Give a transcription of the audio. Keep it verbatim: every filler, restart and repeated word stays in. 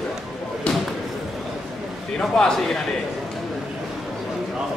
Siinä on vaan siinä niin.